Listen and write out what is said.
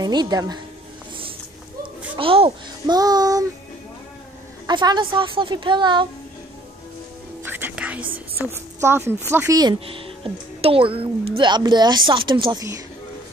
I need them. Oh, Mom! I found a soft, fluffy pillow. Look at that, guys. It's so soft and fluffy and adorable. Blah, blah, soft and fluffy.